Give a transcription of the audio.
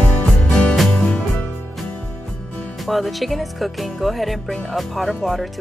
While the chicken is cooking, go ahead and bring a pot of water to